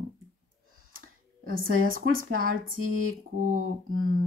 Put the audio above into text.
Să-i asculți pe alții cu